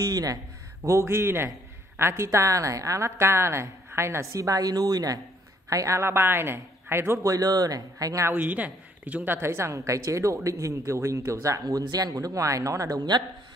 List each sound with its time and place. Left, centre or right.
0.0 s speech: right
0.8 s a woman's voice: right
4.3 s speech: right
5.7 s a woman's voice: right
7.2 s speech: right
8.4 s a woman's voice: right
11.6 s speech: right